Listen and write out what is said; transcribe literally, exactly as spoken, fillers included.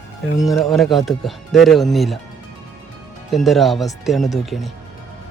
ഇങ്ങനെ ഓനെ കാത്തുക്ക, ഇതുവരെ വന്നില്ല. എന്തൊരു അവസ്ഥയാണ് ഇതൊക്കെയാണ്.